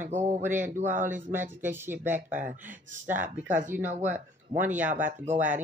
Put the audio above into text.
To go over there and do all this magic, that shit backfire. Stop, because you know what? One of y'all about to go out.